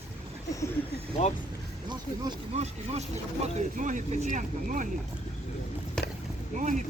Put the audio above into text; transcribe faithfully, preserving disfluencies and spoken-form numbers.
Бокс. Ножки, ножки, ножки, ножки работают. Ноги, Ткаченко, ноги. Ноги.